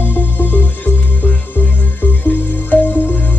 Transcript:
But just keep an eye on the mixer. If you hit two reds on the mound.